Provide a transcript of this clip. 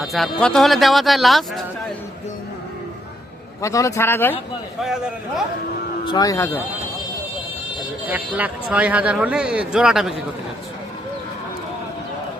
আচ্ছা, আর কত হলে দেওয়া যায় লাস্ট? কত হলে ছাড়া যায়? 6,000। 1,06,000 হলে এই জোড়াটা বিক্রি করতে যাচ্ছে।